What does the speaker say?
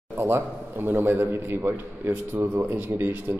Olá, o meu nome é David Ribeiro, eu estudo Engenharia e Gestão.